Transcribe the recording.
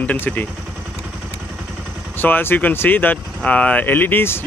Intensity. So as you can see that LEDs